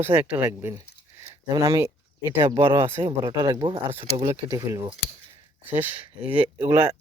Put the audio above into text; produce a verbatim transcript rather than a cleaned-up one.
একটা রাখবেন। যেমন আমি এটা বড় আছে, বড়টা রাখবো আর ছোটোগুলো কেটে ফেলবো। শেষ। এই যে এগুলা।